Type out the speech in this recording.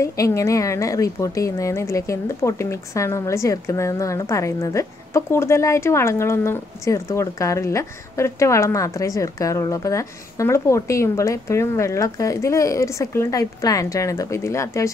എങ്ങനെയാണ് റീപോർട്ട് ചെയ്യുന്നതെന്ന്, ഇതിലേക്ക് എന്ത് പോട്ടി മിക്സാണ് നമ്മൾ ചേർക്കുന്നതെന്നാണ് പറയുന്നത്. അപ്പോൾ കൂടുതലായിട്ട് വളങ്ങളൊന്നും ചേർത്ത് കൊടുക്കാറില്ല, ഒരൊറ്റ വളം മാത്രമേ ചേർക്കാറുള്ളൂ. അപ്പോൾ അതാ നമ്മൾ പോട്ട് ചെയ്യുമ്പോൾ എപ്പോഴും വെള്ളമൊക്കെ, ഇതിൽ ഒരു സെക്കുലൻ ടൈപ്പ് പ്ലാന്റാണിത്. അപ്പോൾ ഇതിൽ അത്യാവശ്യം